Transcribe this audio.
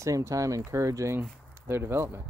Same time encouraging their development.